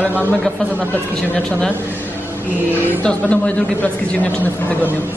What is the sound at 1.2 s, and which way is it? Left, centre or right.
Speech, centre.